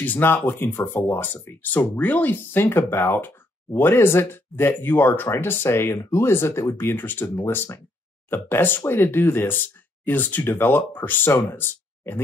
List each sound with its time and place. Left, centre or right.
0.0 s speech: left